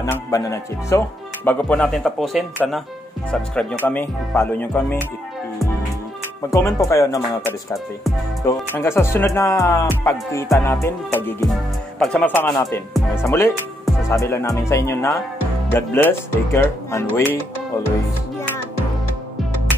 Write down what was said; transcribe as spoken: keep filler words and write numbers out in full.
Ng banana chips. So, bago po natin tapusin, sana subscribe nyo kami, i-follow nyo kami, i- mag-comment po kayo ng mga kadiskarte. So, hanggang sa susunod na pagkita natin, pagiging pagsama-sama natin. Hanggang sa muli, sasabi lang namin sa inyo na God bless, take care, and we always Love.